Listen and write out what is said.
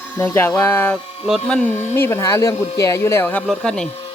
เนื่องจากว่ารถมันมีปัญหาเรื่องกุญแจอยู่แล้วครับรถคันนี้